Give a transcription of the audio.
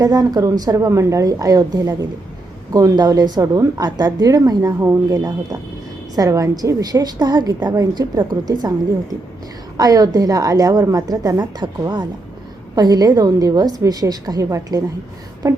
पिंडदान करून सर्व मंडळी अयोध्येला गेली. गोंदावले सोडून आता 1.5 महिना होऊन गेला होता. सर्वांची, विशेषतः गीताबाईंची प्रकृती चांगली होती. अयोध्येला आल्यावर मात्र त्यांना थकवा आला. पहिले 2 दिवस विशेष काही वाटले नाही, पण.